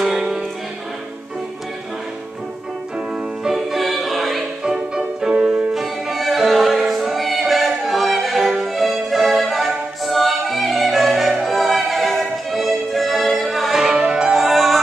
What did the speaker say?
Kindelein, Kindelein, Kindelein, so liebe kleine Kindelein, so liebe kleine Kindelein.